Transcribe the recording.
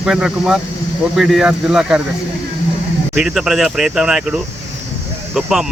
Upendra Kumar, OPDR జిల్లా కార్యదర్శి. పీడిత ప్రజల ప్రియతమ నాయకుడు, గొప్ప.